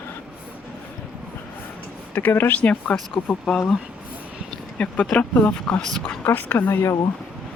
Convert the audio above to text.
Таке враження, в казку попало. Як потрапила в казку. Казка наяву.